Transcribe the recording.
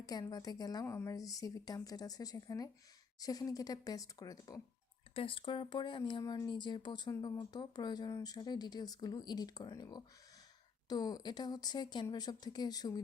ক্যানভাতে গেলাম, আমার যে সিভি টেমপ্লেট আছে সেখানে গিয়ে এটা পেস্ট করে দেবো। পেস্ট করার পরে আমি আমার নিজের পছন্দ মতো প্রয়োজন অনুসারে ডিটেলসগুলো এডিট করে নেব। তো এটা হচ্ছে ক্যানভার সব থেকে সুবিধা।